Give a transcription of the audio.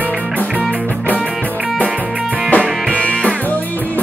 (no speech)